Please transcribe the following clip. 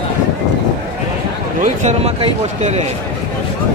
रोहित शर्मा का ही पोस्टर है।